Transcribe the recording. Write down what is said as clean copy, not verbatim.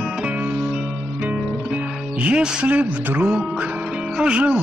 Если вдруг ожила.